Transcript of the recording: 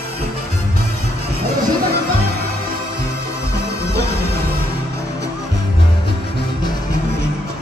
Saludcita, compadre.